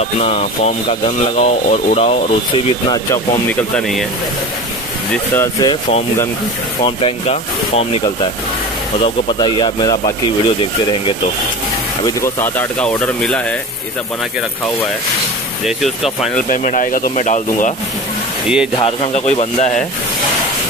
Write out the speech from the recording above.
अपना फॉर्म का गन लगाओ और उड़ाओ, और उससे भी इतना अच्छा फॉर्म निकलता नहीं है जिस तरह से form gun, form tank का फॉर्म निकलता है। और तो आपको पता ही है, आप मेरा बाकी वीडियो देखते रहेंगे। तो अभी देखो 7-8 का ऑर्डर मिला है, ये सब बना के रखा हुआ है। जैसे उसका फाइनल पेमेंट आएगा तो मैं डाल दूंगा। ये झारखंड का कोई बंदा है।